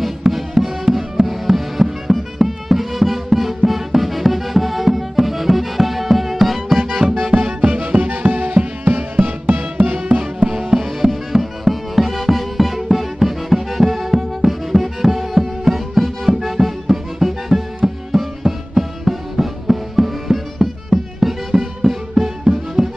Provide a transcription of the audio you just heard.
(no speech)